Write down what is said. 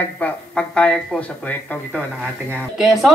Pagpayag po sa proyektong ito ng ating Quezon.